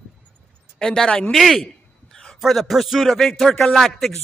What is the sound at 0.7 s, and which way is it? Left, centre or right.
Speech, centre.